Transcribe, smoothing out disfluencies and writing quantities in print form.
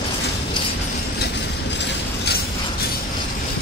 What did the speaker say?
(no speech)